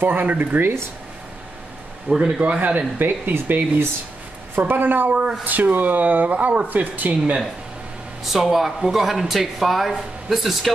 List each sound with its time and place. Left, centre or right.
0.0 s speech: right
0.6 s speech: right
2.0 s a man's voice: centre
2.4 s a man's voice: right
8.2 s speech: centre